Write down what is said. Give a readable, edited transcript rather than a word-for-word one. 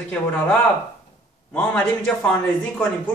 که הרב، ما اومدیم اینجا fundraising کنیم، پول.